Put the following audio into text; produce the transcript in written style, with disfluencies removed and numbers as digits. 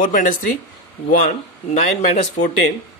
4 minus 3 1, 9 minus 14.